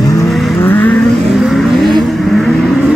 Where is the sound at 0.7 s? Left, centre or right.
Left.